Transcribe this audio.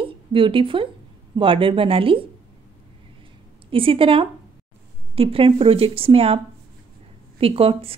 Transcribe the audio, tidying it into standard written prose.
Beautiful border बना ली। इसी तरह आप डिफरेंट प्रोजेक्ट्स में आप पिकॉक्स।